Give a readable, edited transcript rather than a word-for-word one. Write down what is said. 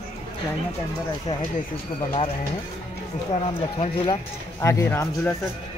China के अंदर ऐसा है जैसे इसको बना रहे हैं, उसका नाम लक्ष्मण झूला, आगे राम झूला सर।